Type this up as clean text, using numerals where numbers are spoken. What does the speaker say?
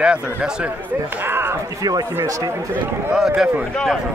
That's it. Yeah. You feel like you made a statement today? Definitely, definitely.